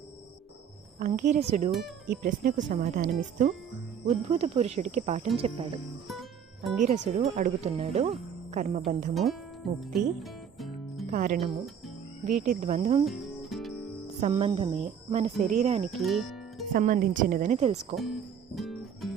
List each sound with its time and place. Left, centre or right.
0.9 s speech: right
1.7 s speech: centre
2.2 s speech: right
6.8 s speech: right
9.6 s speech: centre
11.0 s speech: right
13.1 s music: centre
14.2 s speech: right
15.9 s music: centre
16.7 s speech: right
17.9 s music: centre